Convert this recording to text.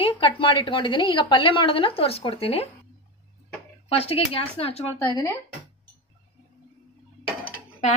Cut ಮಾಡಿ ಇಟ್ಕೊಂಡಿದ್ದೀನಿ. ಈಗ ಪಲ್ಯ ಮಾಡೋದನ್ನ ತೋರಿಸ್ಕೊಡ್ತೀನಿ. ಫಸ್ಟಿಗೆ ಗ್ಯಾಸ್ನ ಹಚ್ಕೊಳ್ತಾ ಇದ್ದೀನಿ. ಪ್ಯಾನ್.